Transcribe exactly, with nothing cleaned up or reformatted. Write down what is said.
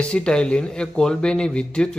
એસિટાઇલિન એ કોલ્બેની વિદ્યુત.